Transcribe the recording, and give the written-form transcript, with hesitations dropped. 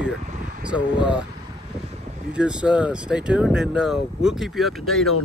Here. So you just stay tuned, and we'll keep you up to date on